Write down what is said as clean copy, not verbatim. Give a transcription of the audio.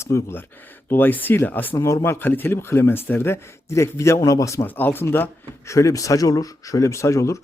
Uygular. Dolayısıyla aslında normal kaliteli bir klemenslerde direkt vida ona basmaz. Altında şöyle bir sac olur, şöyle bir sac olur.